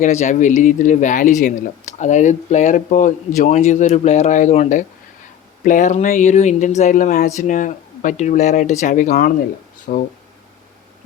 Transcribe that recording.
ചാവി വലിയ രീതിയിൽ വാല്യൂ ചെയ്യുന്നില്ല. അതായത് പ്ലെയർ ഇപ്പോൾ ജോയിൻ ചെയ്തൊരു പ്ലെയർ ആയതുകൊണ്ട് പ്ലെയറിനെ ഈ ഒരു ഇൻറ്റൻസ് ആയിട്ടുള്ള മാച്ചിന് പറ്റിയൊരു പ്ലെയറായിട്ട് ചാവി കാണുന്നില്ല. സോ.